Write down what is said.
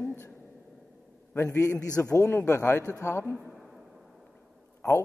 Wenn wir ihm diese Wohnung bereitet haben? Auch.